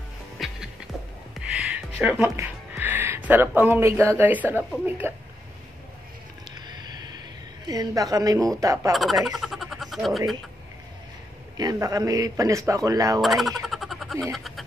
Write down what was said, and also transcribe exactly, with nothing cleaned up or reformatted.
Sarap mag... Sarap ang humiga, guys. Sarap humiga. Ayan, baka may muta pa ako, guys. Sorry. Ayan, baka may panis pa akong laway. Ayan.